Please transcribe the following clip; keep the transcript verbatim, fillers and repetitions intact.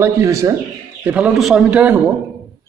কি হৈছে, এইফালেতো ছয় মিটাৰে হ'ব।